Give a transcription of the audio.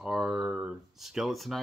Are skeletonized.